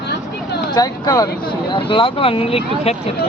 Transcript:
চার কালার হচ্ছে, আর লাল কালার নিলে একটু খেত খেত।